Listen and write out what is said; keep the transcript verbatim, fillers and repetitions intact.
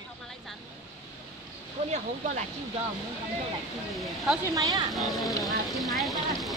嗰啲好多辣椒咗，唔好咁多辣椒嘅嘢。好算米啊？啊，算米得啦。